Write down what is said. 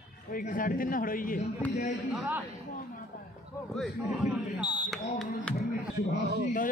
कोई साइड ना खड़ोइए। जमती जाएगी उस महफिल में और रंग भरने सुभाष जी।